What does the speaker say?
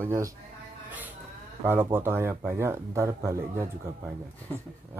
Kalau potongannya banyak, ntar baliknya juga banyak guys.